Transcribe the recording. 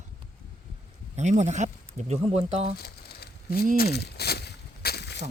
ยังไม่หมดนะครับ เดี๋ยวดูข้างบนต่อ นี่